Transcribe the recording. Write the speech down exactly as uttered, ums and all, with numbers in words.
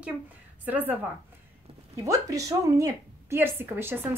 С розова. И вот пришел мне персиковый, сейчас я вам